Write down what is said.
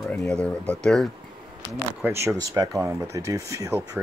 Or any other, but I'm not quite sure the spec on them, but they do feel